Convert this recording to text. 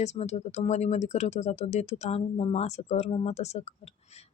मध्ये होता, तो मध्ये मध्ये करत होता, तो देत होता आणून, मम्मा असं कर, मम्मा तसं कर.